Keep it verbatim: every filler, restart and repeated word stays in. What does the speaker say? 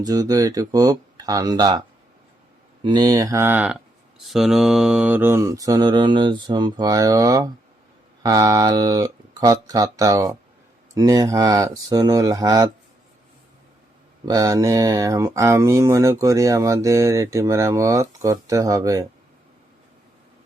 যদিও এটি খুব ঠান্ডা। নে হ্যাঁ, সোনুরুন সোনুরুন সম্ফায় হাল খত খাতাও। নে হ্যাঁ সোনুল হাত মানে আমি মনে করি আমাদের এটি মেরামত করতে হবে।